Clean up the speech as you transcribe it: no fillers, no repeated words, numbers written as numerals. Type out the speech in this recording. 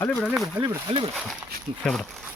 ಅಲ್ಲೇ ಬಿಡು, ಅಲ್ಲೇ ಬಿಡು, ಅಲ್ಲೇ ಬಿಡು, ಅಲ್ಲೇ ಬಿಡು. ಬಿಡು.